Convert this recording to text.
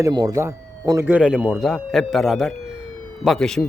Orada. Onu görelim orada hep beraber. Bakın şimdi.